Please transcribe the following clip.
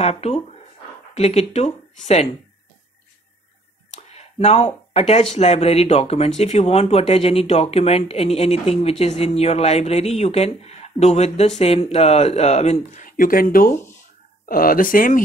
Have to click it to send. Now attach library documents. If you want to attach any document, anything which is in your library, you can do with the same. You can do the same.